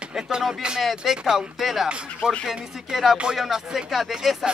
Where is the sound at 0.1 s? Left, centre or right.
Centre.